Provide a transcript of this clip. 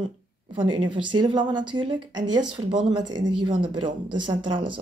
Van de universele vlammen natuurlijk. En die is verbonden met de energie van de bron, de centrale zon.